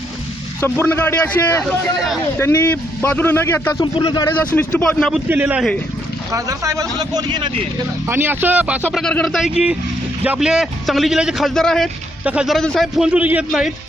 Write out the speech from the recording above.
संपूर्ण गाडी असे त्यांनी बाजूला न घेता संपूर्ण गाड्या असं निस्तुप नाबूद केलेलं आहे. खासदार साहेबांना सुद्धा कोण घेणार ते. आणि असा प्रकार करत आहे की जे आपले सांगली जिल्ह्याचे खासदार आहेत, त्या खासदाराचे साहेब फोन सुद्धा घेत नाहीत.